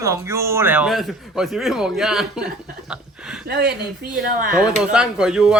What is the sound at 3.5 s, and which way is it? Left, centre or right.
Speech, right.